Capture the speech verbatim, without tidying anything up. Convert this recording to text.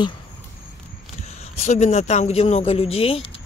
Особенно там, где много людей.